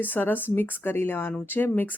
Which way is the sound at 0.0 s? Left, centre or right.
Left.